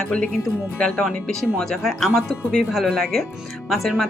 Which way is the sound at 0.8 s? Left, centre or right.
Left.